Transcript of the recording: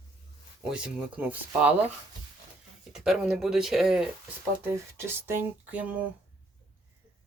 Ось вмикнув спалах. І тепер вони будуть спати в чистенькому.